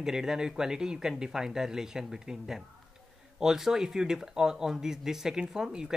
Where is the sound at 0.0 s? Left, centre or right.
Centre.